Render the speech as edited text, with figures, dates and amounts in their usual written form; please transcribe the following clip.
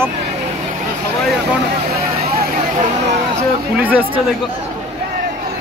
সবাই এখন পুলিশ এসছে দেখো।